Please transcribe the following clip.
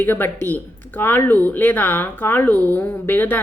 బిగబట్టి కాళ్ళు లేదా కాళ్ళు.